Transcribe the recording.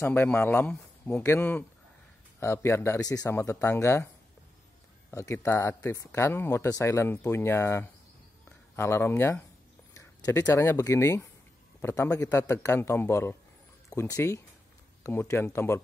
Sampai malam, mungkin biar tidak risih sama tetangga, kita aktifkan mode silent punya alarmnya. Jadi caranya begini, pertama kita tekan tombol kunci, kemudian tombol.